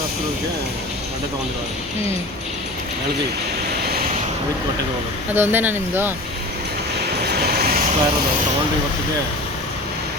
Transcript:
ಹತ್ರಕ್ಕೆ ಬಟ್ಟೆ ತೊಗೊಂಡಿರೋ. ಹಳದಿ ಅದಕ್ಕೆ ಬಟ್ಟೆ ತೊಗೋಬೇಕು. ಅದೊಂದೇನಾ ನಿಮ್ಮದು? ಇರೋದು ತೊಗೊಂಡು ಇವತ್ತಿಗೆ.